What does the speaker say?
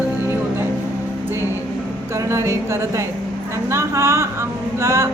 हे होत आहे, जे करणारे करत आहेत त्यांना हा आमला.